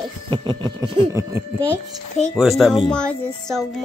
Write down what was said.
Big pig. What does that mean? No more is so.